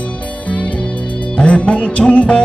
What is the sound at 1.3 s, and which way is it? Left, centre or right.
Music, left.